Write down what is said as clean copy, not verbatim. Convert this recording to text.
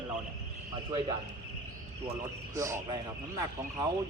เราเนี่ยมาช่วยดัน ตัวรถเพื่อออกได้ครับ น้ำหนักของเขา